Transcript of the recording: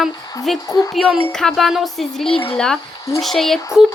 Wykupią kabanosy z Lidla. Muszę je kupić.